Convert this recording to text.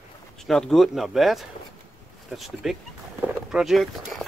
It's not good, not bad. That's the big project.